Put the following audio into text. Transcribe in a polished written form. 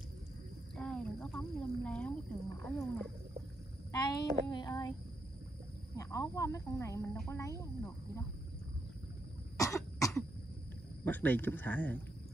Đây, đừng có phóng lum la, không biết đường mở luôn nè. Đây mọi người ơi. Nhỏ quá, mấy con này mình đâu có lấy ăn được gì đâu. Bắt đi chúng thả rồi.